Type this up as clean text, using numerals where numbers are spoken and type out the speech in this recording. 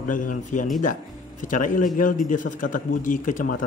Perdagangan sianida secara ilegal di Desa Sekatak Buji, Kecamatan